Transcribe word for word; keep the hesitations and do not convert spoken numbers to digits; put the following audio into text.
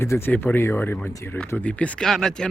І до цієї пори його ремонтують. Тут і піска натягнули.